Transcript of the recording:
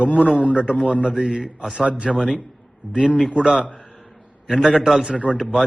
గమ్మున ఉండటము అన్నది అసాధ్యమని, దీన్ని కూడా ఎండగట్టాల్సినటువంటి బాధ్యత.